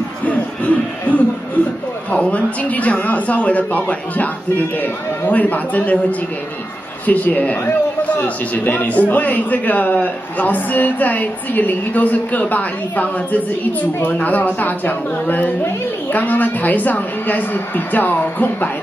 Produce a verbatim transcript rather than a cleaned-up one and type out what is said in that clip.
好，我们金曲奖要稍微的保管一下，对对对，我们会把真的会寄给你，谢谢。是，谢谢 Dennis。五位这个老师在自己的领域都是各霸一方啊，这次一组合拿到了大奖，我们刚刚在台上应该是比较空白。